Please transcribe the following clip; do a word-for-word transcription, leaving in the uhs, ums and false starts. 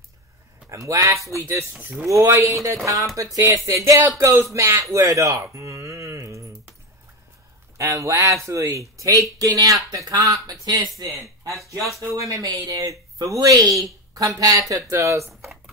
And Lashley destroying the competition. There goes Matt Riddle. Mm. And Lashley taking out the competition has just eliminated three competitors.